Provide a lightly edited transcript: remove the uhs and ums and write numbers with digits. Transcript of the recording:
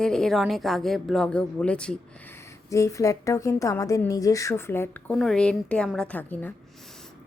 এর অনেক আগে ব্লগেও বলেছি যে এই ফ্ল্যাটটাও কিন্তু আমাদের নিজস্ব ফ্ল্যাট, কোনো রেন্টে আমরা থাকি না।